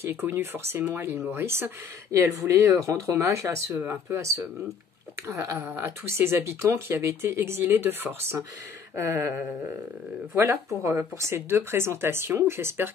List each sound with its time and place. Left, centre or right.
0.0 s speech: right
5.4 s speech: right
8.9 s speech: right